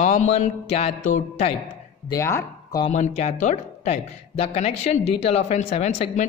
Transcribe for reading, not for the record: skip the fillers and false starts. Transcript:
Common cathode type. They are common cathode type. The connection detail of an 7 segment.